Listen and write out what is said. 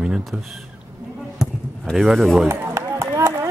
Minutos. Arévalo y gol.